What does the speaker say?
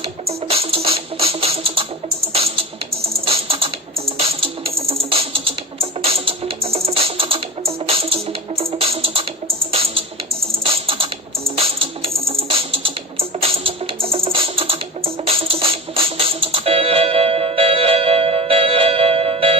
(no speech)